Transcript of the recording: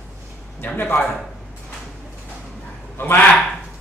Nhẩm cho coi nè. Bằng 3.